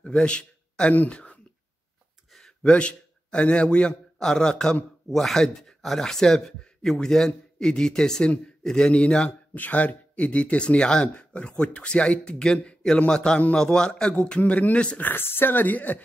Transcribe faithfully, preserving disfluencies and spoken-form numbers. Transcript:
باش أن باش أناوي الرقم واحد على حساب إوذان إدي تاسن ذانينا مشحال إدي تاسني عام. رخو التكسيعي تقن المطار النظوار أكو كمر الناس خصا غادي.